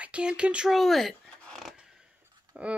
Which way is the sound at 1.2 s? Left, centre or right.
Centre.